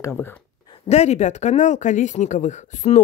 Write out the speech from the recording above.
Да, ребят, канал Колесниковых снова.